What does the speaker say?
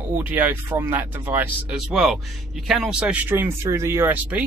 Audio from that device as well. You can also stream through the USB.